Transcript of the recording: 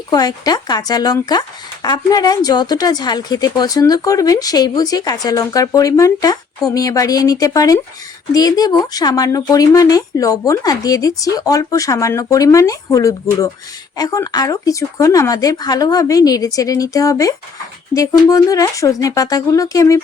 কয়েকটা কাঁচা লঙ্কা। আপনারা যতটা ঝাল খেতে পছন্দ করবেন সেই বুঝে কাঁচা লঙ্কার পরিমাণটা কমিয়ে বাড়িয়ে নিতে পারেন। দিয়ে দেব সামান্য পরিমাণে লবণ আর দিয়ে দিচ্ছি অল্প সামান্য পরিমাণে হলুদ গুঁড়ো। এখন আরও কিছুক্ষণ আমাদের ভালোভাবে নেড়ে চেড়ে নিতে হবে। দেখুন বন্ধুরা, সজনে পাতাগুলোকে আমি